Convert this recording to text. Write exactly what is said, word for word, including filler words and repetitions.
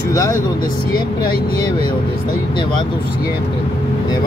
Ciudades donde siempre hay nieve, donde está nevando siempre. Nevando.